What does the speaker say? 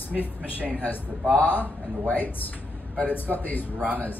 Smith machine has the bar and the weights, but it's got these runners.